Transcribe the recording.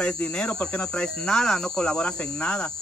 Traes dinero? ¿Por qué no traes nada? No colaboras en nada.